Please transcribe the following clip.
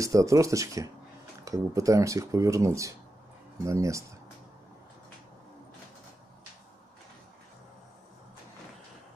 Отросточки, как бы пытаемся их повернуть на место.